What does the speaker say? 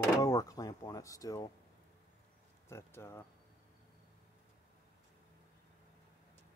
Lower clamp on it still that.